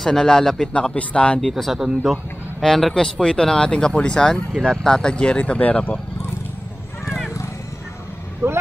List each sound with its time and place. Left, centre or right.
0.0 s speech: centre
0.7 s speech: left
1.6 s speech: centre
2.6 s speech: centre; by 5.9 s left
7.1 s a sound: centre
8.4 s speech: right